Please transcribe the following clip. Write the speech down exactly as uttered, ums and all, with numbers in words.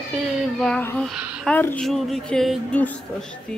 و هر جوری که دوست داشتی.